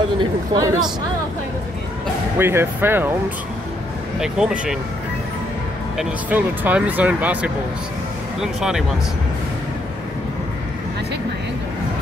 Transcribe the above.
I didn't even close. I'm not playing this again. We have found a claw machine, and it is filled with Timezone basketballs. Little tiny ones. I checked my angle.